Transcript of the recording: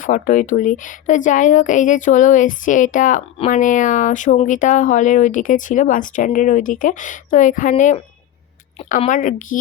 ফটোই তুলি। তো যাই হোক, এই যে চলেও এসছি। এটা মানে সঙ্গীতা হলের ওইদিকে ছিল, বাস স্ট্যান্ডের ওইদিকে। তো এখানে আমার গিয়ে।